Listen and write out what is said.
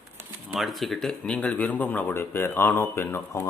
மடிச்சுக்கிட்டு நீங்கள் விரும்பும் நபருடைய பெயர், ஆணோ பெண்ணோ, அவங்க.